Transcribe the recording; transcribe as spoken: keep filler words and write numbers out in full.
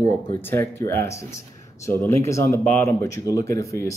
World, protect your assets. So the link is on the bottom, but you can look at it for yourself.